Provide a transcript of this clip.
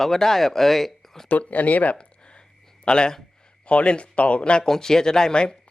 เราก็ได้แบบเอ้ยตุดอันนี้แบบ อะไร พอเล่นต่อหน้ากองเชียร์จะได้ไหม